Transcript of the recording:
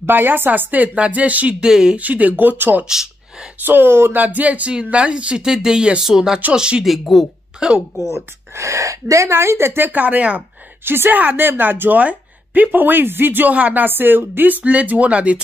Bayelsa State, na there she dey go church. So na there she take dey here, so na church she dey go. Oh God. Then na him dey take carry am. She say her name na Joy. People wey video her now say this lady wey una dey.